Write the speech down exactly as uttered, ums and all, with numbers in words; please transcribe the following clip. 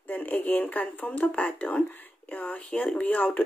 Then again confirm the pattern. Uh, here we have to